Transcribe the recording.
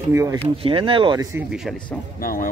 Mil a juntinha. É Nelore esses bichos ali são? Não, é.